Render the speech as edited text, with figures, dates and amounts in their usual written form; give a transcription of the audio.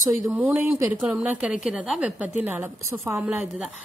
So இது மூணையும் பெருக்கணும்னா கிடைக்கிறதா வெப்பத்தின் அளவு. ஸோ ஃபார்முலா இதுதான்.